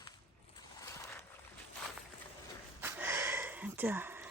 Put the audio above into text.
จ้ะ